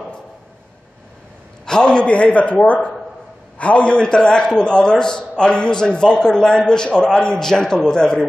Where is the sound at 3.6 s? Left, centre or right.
Left.